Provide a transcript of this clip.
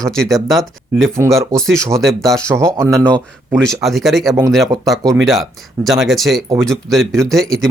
Debnath, লেফুঙ্গার OC Sahadev Das সহ অন্যান্য police আধিকারিক এবং নিরাপত্তা কর্মীরা। জানা গেছে, অভিযুক্তদের বিরুদ্ধে।